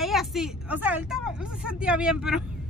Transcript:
Ahí así, o sea, él se sentía bien, pero...